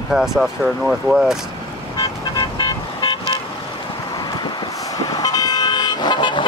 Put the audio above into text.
Pass off to our northwest.